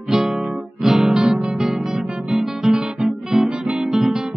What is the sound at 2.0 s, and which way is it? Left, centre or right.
Music, centre.